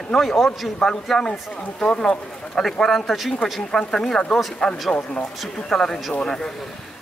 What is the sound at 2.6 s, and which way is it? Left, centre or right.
Speech, centre.